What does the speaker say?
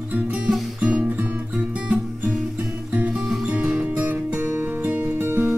(no speech)